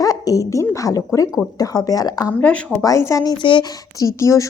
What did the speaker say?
এই দিন ভালো করে করতে হবে। আর আমরা সবাই জানি যে তৃতীয়।